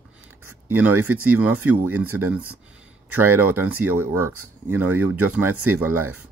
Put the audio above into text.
You know, if it's even a few incidents, try it out and see how it works. You know, you just might save a life.